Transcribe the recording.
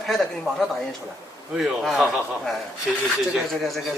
拍的，给你马上打印出来。哎呦，好好好，谢谢谢谢。这个。